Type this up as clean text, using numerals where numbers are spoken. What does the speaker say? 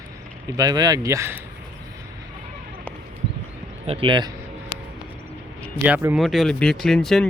એ ભાઈ વયા ગયા. એટલે જે આપણી મોટી ઓલી ભીખલીન છે ને.